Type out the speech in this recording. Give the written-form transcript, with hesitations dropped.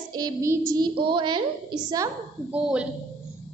ISABGOL, isabgol.